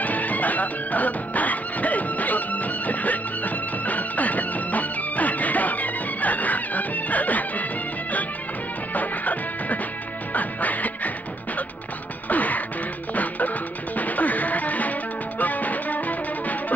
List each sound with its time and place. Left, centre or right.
0.0 s music: left
8.9 s music: left
10.3 s quack: left
12.3 s music: left